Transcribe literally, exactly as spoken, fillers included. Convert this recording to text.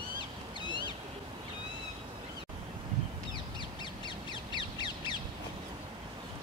(no speech)